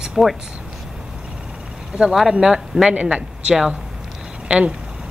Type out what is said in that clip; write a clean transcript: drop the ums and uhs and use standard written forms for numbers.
Sports. There's a lot of men in that jail. And